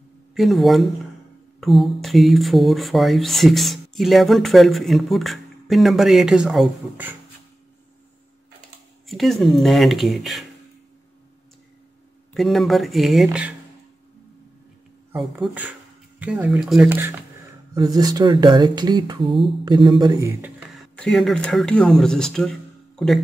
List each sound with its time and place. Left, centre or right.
0.3 s speech: centre
9.0 s speech: centre
12.4 s speech: centre
15.1 s speech: centre
20.7 s speech: centre